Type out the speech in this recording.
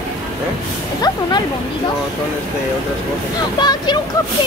¿Eh? ¿Esas son albóndigas? No, son otras cosas. Pa, quiero un cupcake.